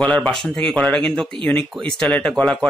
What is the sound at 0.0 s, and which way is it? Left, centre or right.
Speech, centre.